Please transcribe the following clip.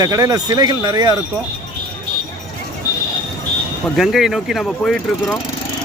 இந்த கடையில் சிலைகள் நிறையா இருக்கும். இப்போ கங்கையை நோக்கி நம்ம போயிட்டுருக்குறோம்.